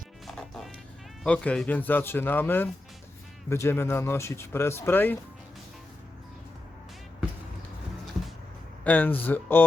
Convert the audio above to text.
Ok, więc zaczynamy. Będziemy nanosić prespray. NZO.